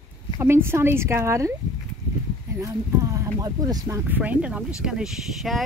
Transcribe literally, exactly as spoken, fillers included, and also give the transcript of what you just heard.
I'm in Sunny's garden, and I'm uh, my Buddhist monk friend, and I'm just going to show